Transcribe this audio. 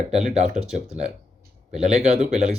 పెట్టాలని డాక్టర్ చెబుతున్నారు. పిల్లలే కాదు, పిల్లలకి.